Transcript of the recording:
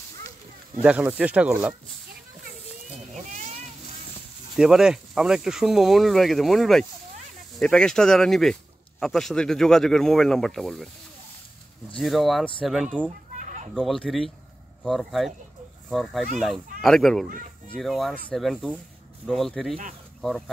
দেখানোর চেষ্টা করলাম। তো এবারে আমরা একটু শুনবো মনিরুল ভাইকে। মনিরুল ভাই, এই প্যাকেজটা যারা নিবে আপনার সাথে একটু যোগাযোগের মোবাইল নাম্বারটা বলবেন। 01723345459। আরেকবার বলবেন। 01723345।